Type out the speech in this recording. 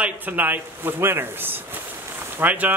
Tonight with winners. Right, John?